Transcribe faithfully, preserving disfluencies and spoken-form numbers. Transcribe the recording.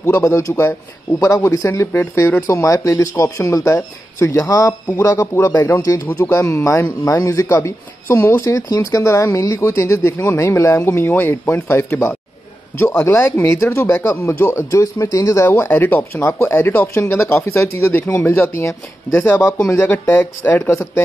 पूरा बदल चुका है। ऊपर आपको recently played favourites और my playlist का ऑप्शन मिलता है। सो यहाँ पूरा का पूरा बैकग्राउंड चेंज हो चुका है my my music का भी। So most changes themes के अंदर आया, मेनली कोई चेंजेस देखने को नहीं मिला है हमको M I U I eight point five के बाद। जो अगला एक मेजर जो बैकअप जो जो इसमें चेंजेस आया वो एडिट ऑप्शन। आपको एडिट ऑप्शन के अंदर काफ़ी सारी चीज़ें देखने को मिल जाती हैं। जैसे अब आपको मिल जाएगा टेक्स्ट ऐड कर सकते हैं।